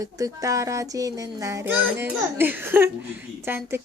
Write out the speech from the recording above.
뚝뚝 떨어지는 날에는 잔뜩.